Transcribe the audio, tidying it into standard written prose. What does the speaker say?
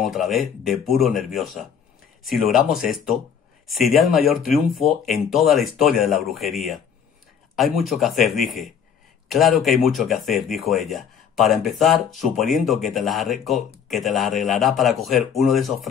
Otra vez de puro nerviosa. Si logramos esto, sería el mayor triunfo en toda la historia de la brujería. Hay mucho que hacer, dije. Claro que hay mucho que hacer, dijo ella. Para empezar, suponiendo que te las arreglarás para coger uno de esos